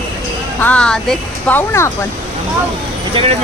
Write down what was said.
हा, देख, पाहू ना आपण. याच्याकडे.